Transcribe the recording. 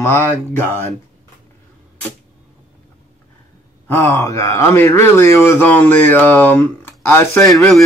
My God. Oh, God. I mean, really, it was only, I say really.